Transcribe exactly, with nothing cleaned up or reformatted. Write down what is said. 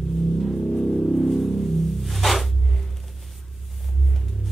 (no speech)